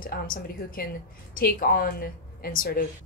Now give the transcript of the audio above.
Somebody who can take on and sort of